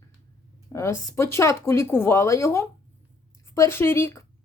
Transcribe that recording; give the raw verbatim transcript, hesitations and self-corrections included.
Е, Спочатку лікувала його в перший рік.